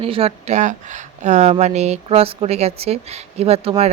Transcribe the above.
শহরটা মানে ক্রস করে গেছে। এবার তোমার।